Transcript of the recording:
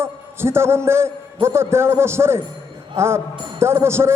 সীতাকুণ্ডে গত 1.5 বছরে।